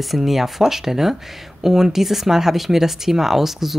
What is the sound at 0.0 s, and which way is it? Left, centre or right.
Speech, centre.